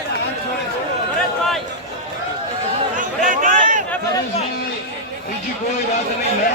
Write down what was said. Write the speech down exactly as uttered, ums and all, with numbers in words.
બીજી કોઈ વાત નહીં.